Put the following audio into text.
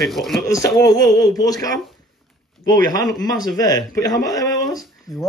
Whoa, whoa, whoa, pause cam. Whoa, your hand looked massive there. Put your hand back there where it was.